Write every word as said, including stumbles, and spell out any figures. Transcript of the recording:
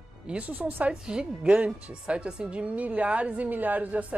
E isso são sites gigantes, sites assim de milhares e milhares de acessos.